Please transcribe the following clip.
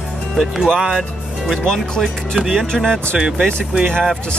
that you add with one click to the internet. So you basically have to